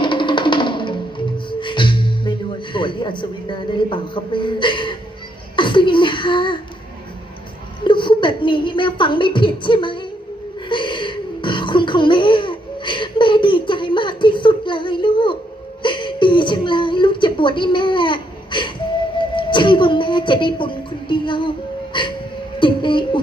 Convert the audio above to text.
แม่นวลบวชให้อัศวินนาได้หรือเปล่าครับแม่ อัศวินา ลูกพูดแบบนี้แม่ฟังไม่ผิดใช่ไหม พ่อคุณของแม่ แม่ดีใจมากที่สุดเลยลูก ดีจังเลยลูกจะบวชให้แม่ ใช่ว่าแม่จะได้บุญคนเดียว จะได้อุ